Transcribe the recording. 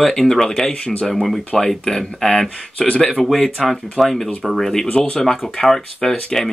In the relegation zone when we played them, so it was a bit of a weird time to be playing Middlesbrough really. It was also Michael Carrick's first game.